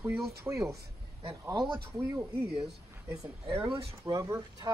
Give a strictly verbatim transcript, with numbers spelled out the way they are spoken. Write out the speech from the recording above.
Tweel Tweels. And all a tweel is, is an airless rubber tire.